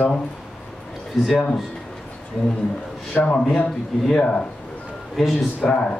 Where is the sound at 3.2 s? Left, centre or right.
Left.